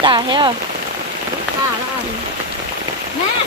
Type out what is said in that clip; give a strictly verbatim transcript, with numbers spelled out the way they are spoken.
Tả hết rồi. Tả rồi.